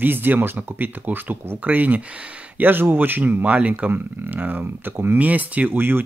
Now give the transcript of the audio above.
Везде можно купить такую штуку в Украине. Я живу в очень маленьком таком месте.